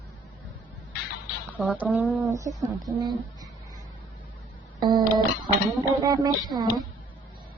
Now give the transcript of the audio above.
ขอตรงนี้มีแค่สองที่นั่ง ขอนั่งด้วยได้ไหมคะ?